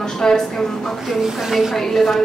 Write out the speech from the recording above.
Na Štajerskem aktivnih kar nekaj ilegalnih.